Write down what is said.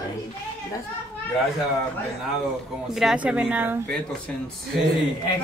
Gracias. Gracias, Venado. Como siempre, Gracias, Venado. Mi respeto, sensei.